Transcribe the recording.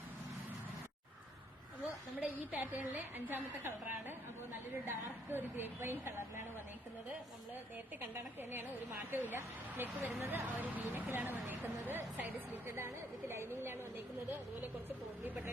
അപ്പോൾ നമ്മുടെ ഈ പാറ്റേണിലെ അഞ്ചാമത്തെ കളറാണ്. അപ്പോൾ നല്ലൊരു ഡാർക്ക് ഒരു ഗ്രേപ്പ് വൈൻ കളറിലാണ് വന്നേക്കുന്നത്. നമ്മൾ നേരത്തെ കണ്ട കണക്ക് തന്നെയാണ്, ഒരു മാറ്റവുമില്ല. നെക്ക് വരുന്നത് ആ ഒരു വീനെക്കിലാണ് വന്നേക്കുന്നത്. സൈഡ് സ്ലിറ്റഡ് ആണ്, വിത്ത് ലൈനിങ്ങിലാണ് വന്നേക്കുന്നത്. അതുപോലെ കുറച്ച് പോട്ട്ലി ബട്ടൺ.